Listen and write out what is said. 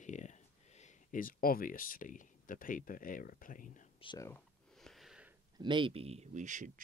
Here is obviously the paper aeroplane, so maybe we should.